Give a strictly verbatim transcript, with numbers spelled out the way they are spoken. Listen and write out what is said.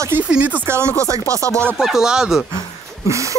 Aqui infinito, os caras não conseguem passar a bola pro outro lado.